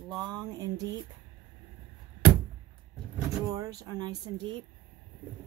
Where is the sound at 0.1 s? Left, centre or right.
Centre.